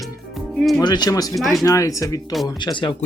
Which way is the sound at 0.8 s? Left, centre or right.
Left.